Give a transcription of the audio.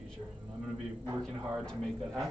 Future, and I'm going to be working hard to make that happen.